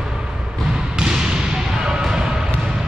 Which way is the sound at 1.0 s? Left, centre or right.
Centre.